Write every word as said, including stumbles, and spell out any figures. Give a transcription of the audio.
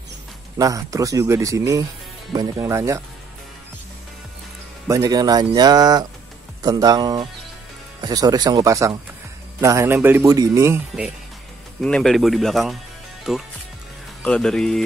Nah, terus juga di sini banyak yang nanya, banyak yang nanya tentang aksesoris yang gue pasang. Nah, yang nempel di bodi ini, nih, ini nempel di bodi belakang tuh. Kalau dari